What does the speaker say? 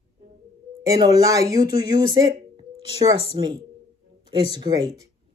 and allow you to use it, trust me, it's great.